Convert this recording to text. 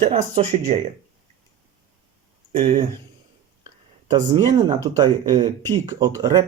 Teraz co się dzieje? Ta zmienna tutaj peak od.